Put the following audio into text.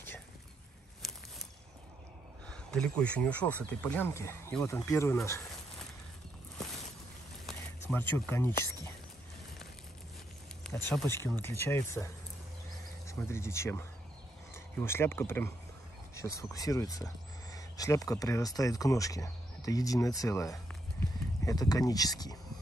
Далеко еще не ушел с этой полянки. И вот он, первый наш сморчок конический. От шапочки он отличается, смотрите, чем. Его шляпка прям, сейчас сфокусируется, шляпка прирастает к ножке. Это единое целое. Это конический.